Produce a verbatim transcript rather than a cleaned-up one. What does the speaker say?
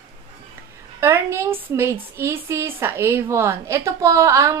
Earnings Made Easy sa Avon. Ito po ang